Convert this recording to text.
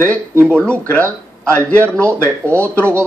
Involucra al yerno de otro gobernador.